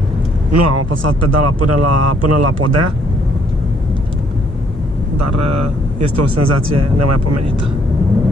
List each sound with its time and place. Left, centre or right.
0.5 s speech: right
5.2 s speech: right